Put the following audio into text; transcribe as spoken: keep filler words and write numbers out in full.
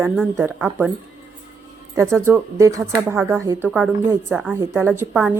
नंतर आपण त्याचा जो देठाचा भाग आहे तो काढून घ्यायचा आहे. त्याला जे पाणी.